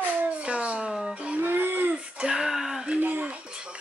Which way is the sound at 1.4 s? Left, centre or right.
Right.